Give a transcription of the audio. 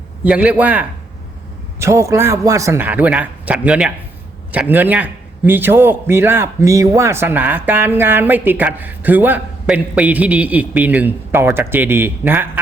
ยังเรียกว่า โชคลาภวาสนาด้วยนะฉัตรเงินเนี่ย ฉัตรเงินไงมีโชคมีลาภมีวาสนาการงานไม่ติดขัด ถือว่าเป็นปีที่ดีอีกปีหนึ่งต่อจากเจดีนะฮะ